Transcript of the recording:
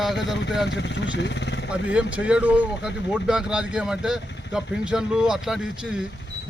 జరుగుతాయి అని చెప్పి చూసి అవి ఏం చెయ్యడు. ఒకటి ఓట్ బ్యాంక్ రాజకీయం అంటే ఇక పెన్షన్లు అట్లాంటివి ఇచ్చి.